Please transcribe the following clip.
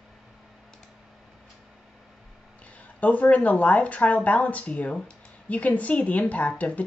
Over in the live trial balance view, you can see the impact of the